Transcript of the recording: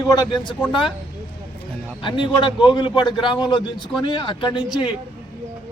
కూడా దించకుండా అన్నీ కూడా గోగులపాడు గ్రామంలో దించుకొని అక్కడి నుంచి.